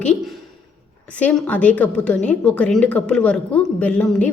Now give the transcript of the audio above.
Same అదే కప్పుతోనే ఒక 2 కప్పుల వరకు బెల్లంని.